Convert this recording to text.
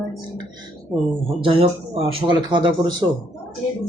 ও, যাই হোক, সকালে খাওয়া দাওয়া করেছো?